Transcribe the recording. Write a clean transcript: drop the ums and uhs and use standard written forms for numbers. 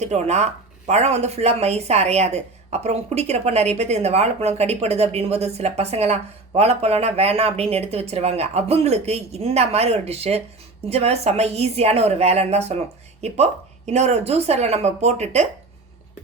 எடுத்துட்டோன்னா பழம் வந்து ஃபுல்லாக மைஸாக அரையாது. அப்புறம் குடிக்கிறப்ப நிறைய பேர்த்துக்கு இந்த வாழைப்பழம் கடிப்படுது அப்படின்போது சில பசங்களாம் வாழைப்பழம்னா வேணாம் அப்படின்னு எடுத்து வச்சுருவாங்க. அவங்களுக்கு இந்த மாதிரி ஒரு டிஷ்ஷு நிஜமாவே செம்ம ஈஸியான ஒரு வேலைன்னு தான் சொல்லணும். இப்போது இன்னொரு ஜூஸரில் நம்ம போட்டுட்டு.